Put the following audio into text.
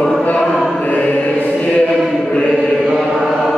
Importante siempre llegará.